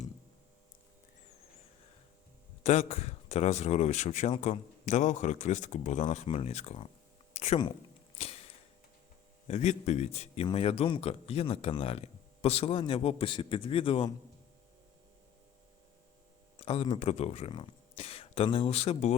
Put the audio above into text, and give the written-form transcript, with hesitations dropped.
Так Тарас Григорович Шевченко давав характеристику Богдана Хмельницького. Чому? Відповідь і моя думка є на каналі. Посилання в описі під відео. Але ми продовжуємо. Та не усе було.